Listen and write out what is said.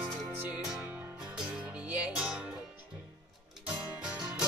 To radiate.